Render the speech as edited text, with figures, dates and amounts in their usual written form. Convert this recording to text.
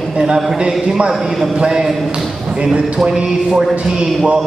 And I predict he might be even playing in the 2014 World